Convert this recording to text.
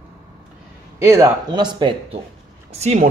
Ed ha un aspetto sì.